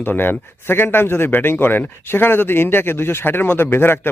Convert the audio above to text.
নেন, second time যদি batting করেন, সেখানে যদি ইন্ডিয়াকে 260-এর মধ্যে বেঁধে রাখতে